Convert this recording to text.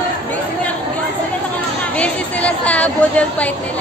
Busy sila sa boodle fight nila.